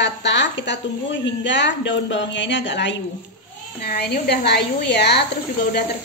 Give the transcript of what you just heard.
Rata, kita tunggu hingga daun bawangnya ini agak layu. Nah, ini udah layu ya, terus juga udah.